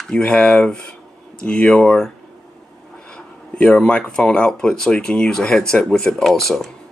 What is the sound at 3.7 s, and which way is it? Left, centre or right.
Speech, centre.